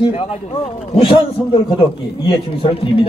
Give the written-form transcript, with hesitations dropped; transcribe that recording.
우수한 성적을 거두었기에 이에 증서를 드립니다.